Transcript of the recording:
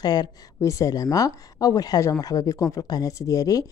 خير وسلامه. أول حاجة مرحبا بكم في القناة ديالي.